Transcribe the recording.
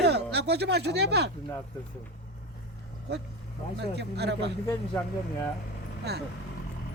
La kocaman şuraya bak. Üstüne arttırsın. Bunlar kim? Araba. Güzelmiş amcam ya. Ha.